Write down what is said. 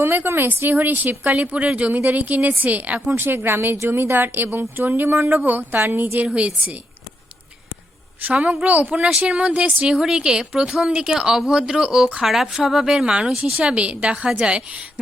ক্রমে ক্রমে শ্রীহরি শিবকালীপুরের জমিদারি কিনেছে। এখন সে গ্রামের জমিদার এবং চণ্ডীমণ্ডপও তার নিজের হয়েছে। সমগ্র উপন্যাসের মধ্যে শ্রীহরিকে প্রথম দিকে অভদ্র ও খারাপ স্বভাবের মানুষ হিসাবে দেখা যায়।